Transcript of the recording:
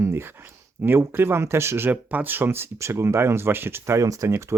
Nie ukrywam też, że patrząc i przeglądając, właśnie czytając te niektóre